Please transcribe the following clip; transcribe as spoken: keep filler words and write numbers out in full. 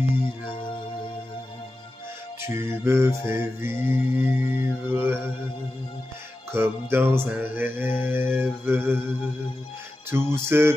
Tu me fais vivre comme dans un rêve. Tout ce